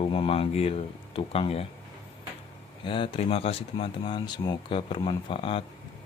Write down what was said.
Memanggil tukang ya. Ya, terima kasih teman-teman, semoga bermanfaat.